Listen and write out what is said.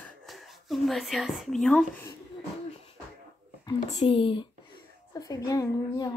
Donc bah c'est assez bien. Ça fait bien une lumière.